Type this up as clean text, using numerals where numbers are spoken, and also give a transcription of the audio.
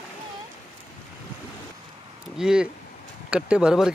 ये कट्टे भर भर।